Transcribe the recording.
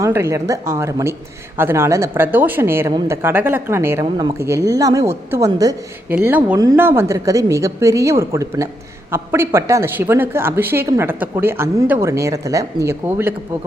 4:30லேருந்து 6 மணி. அதனால் இந்த பிரதோஷ நேரமும் இந்த கடகலக்கண நேரமும் நமக்கு எல்லாமே ஒத்து வந்து எல்லாம் ஒன்றா வந்திருக்கிறது மிகப்பெரிய ஒரு கொடுப்பினை. அப்படிப்பட்ட அந்த சிவனுக்கு அபிஷேகம் நடத்தக்கூடிய அந்த ஒரு நேரத்தில் நீங்கள் கோவிலுக்கு போக.